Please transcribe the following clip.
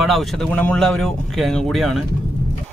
ഔഷധ ഗുണമുള്ള ഒരു കിഴങ്ങ് കൂടിയാണ്.